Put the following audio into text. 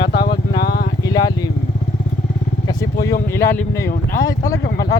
Tawag na ilalim. Kasi po yung ilalim na yun ay talagang malalim.